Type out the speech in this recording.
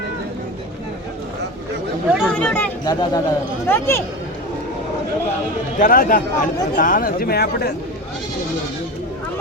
എവിടെ? അവനെവിടെ? നോക്കി. മേപ്പിട്ട്.